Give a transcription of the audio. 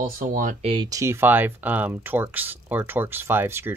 Also want a T5 Torx or Torx 5 screwdriver.